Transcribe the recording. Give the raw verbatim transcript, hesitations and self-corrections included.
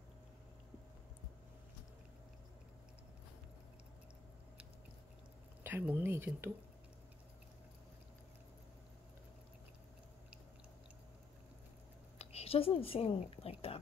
잘 먹네, 이젠 또. He doesn't seem like that.